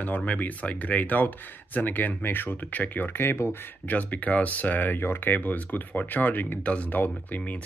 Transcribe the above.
Or maybe it's like grayed out. Then again, make sure to check your cable. Just because your cable is good for charging, it doesn't automatically mean